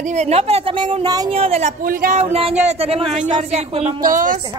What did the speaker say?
No, pero también un año de la pulga, un año de tenemos que estar ya juntos.